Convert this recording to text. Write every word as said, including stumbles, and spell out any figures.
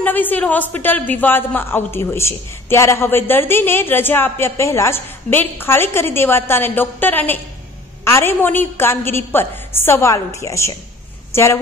નવી civil hospital વિવાદમાં આવતી હોય છે, ત્યારે હવે દર્દીને રજા આપ્યા પહેલા જ બેડ ખાલી કરી દેવાતા અને ડોક્ટર અને આરએમઓની કામગીરી પર સવાલ ઉઠ્યા છે. જ્યારે